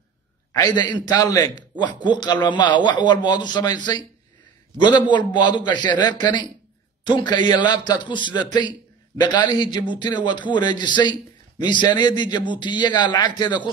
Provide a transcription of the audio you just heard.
Cayda intaa leeg wax kuu qalma maaha. Wax walba waad u samaysay, godob walba waad u gashay reerkani, tunka iyo laabtaad ku sidatay, dhaqaalihii Jabuutina waad ku wareejisay, miisaaniyaddii Jabuuti iyagaa lacagteeda ku.